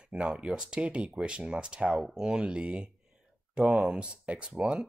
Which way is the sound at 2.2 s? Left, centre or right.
Centre.